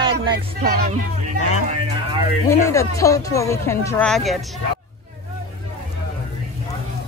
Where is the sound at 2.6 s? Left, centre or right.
Centre.